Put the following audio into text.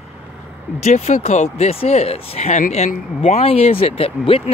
difficult this is. And why is it that